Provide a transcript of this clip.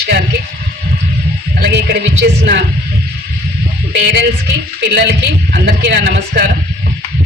గారికి, అలాగే ఇక్కడ విచ్చేసిన పేరెంట్స్కి, పిల్లలకి అందరికీ నా నమస్కారం.